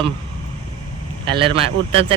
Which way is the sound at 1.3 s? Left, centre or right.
Centre.